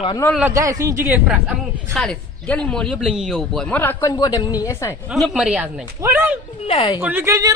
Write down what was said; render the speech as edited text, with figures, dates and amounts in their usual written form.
Waaw, noonu la gars yi suñu jógee France am xaalis, gel yi mool yëpp la ñuy yóbbu booy. Moo tax koñ boo dem nii instant ñëpp mariage nañ. Wala. Bilaay. Kon ñu gën.